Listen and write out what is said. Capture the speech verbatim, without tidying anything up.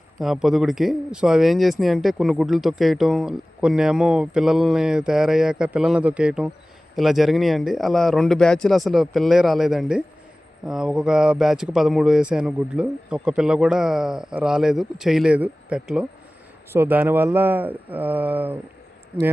పొదుగుడికి. So అవి ఏం చేసినాయి అంటే కొన్ని గుడ్లు తొక్కేయటం, కొన్ని ఏమో పిల్లల్ని తయారయ్యాక పిల్లల్ని తొక్కేయటం, ఇలా జరిగినాయండి. అలా రెండు బ్యాచ్లు అసలు పిల్లే రాలేదండి. ఒక్కొక్క బ్యాచ్కి పదమూడు వేసాను గుడ్లు, ఒక్క పిల్ల కూడా రాలేదు, చేయలేదు పెట్టలో. సో దానివల్ల నేను.